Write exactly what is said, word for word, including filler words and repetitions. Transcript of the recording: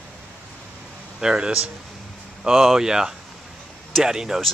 There it is. Oh yeah. Daddy knows.